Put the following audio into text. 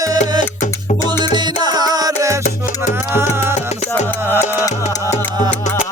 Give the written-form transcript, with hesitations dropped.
বুঝলি না রে সোনার।